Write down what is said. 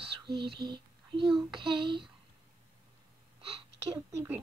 Sweetie, are you okay? I can't believe you're